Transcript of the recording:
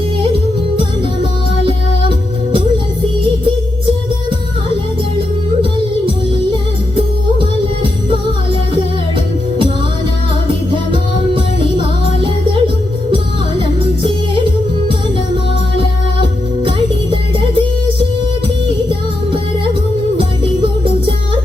ചേരും വനമാല. തുളസി പിച്ചകമാലകളും നൽമുല്ലപ്പൂമലർ മാലകളും നാനാവിധമാം മണിമാലകളും മാനം ചേരും വനമാല. കടിതടദേശേ പീതാംബരവും വടിവൊടു.